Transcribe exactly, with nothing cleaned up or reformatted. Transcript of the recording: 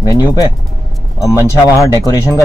Venue पे। और मंशा वहाँ डेकोरेशन का।